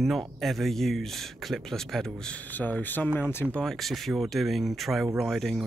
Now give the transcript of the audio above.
Not ever use clipless pedals. So some mountain bikes, if you're doing trail riding or